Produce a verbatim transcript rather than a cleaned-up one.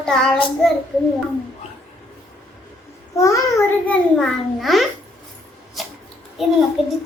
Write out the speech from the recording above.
அழகா இருக்குன்னு வாங்கினோம். முருகன் வாங்கினோம். இருங்க. பிரிச்சு.